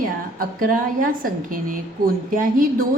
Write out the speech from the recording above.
11 या संख्येने कोणत्याही दोन.